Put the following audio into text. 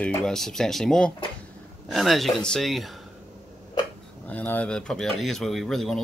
To substantially more. And as you can see, and over probably over the years where we really want to